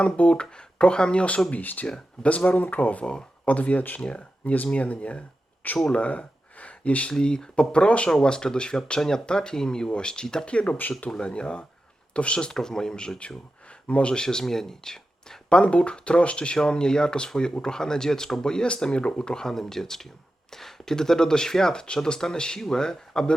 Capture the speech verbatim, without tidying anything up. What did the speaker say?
Bóg kocha mnie osobiście, bezwarunkowo, odwiecznie, niezmiennie, czule. Jeśli poproszę o łaskę doświadczenia takiej miłości, takiego przytulenia, to wszystko w moim życiu może się zmienić. Pan Bóg troszczy się o mnie jako swoje ukochane dziecko, bo jestem Jego ukochanym dzieckiem. Kiedy tego doświadczę, dostanę siłę, aby